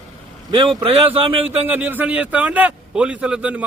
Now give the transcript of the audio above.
మేము ప్రజాస్వామ్యయుతంగా నిరసన చేస్తామంటే పోలీసులతో.